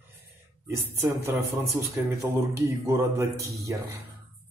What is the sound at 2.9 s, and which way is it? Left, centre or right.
Speech, centre.